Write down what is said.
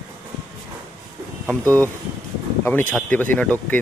हम तो अपनी छाती पसीना टोक के।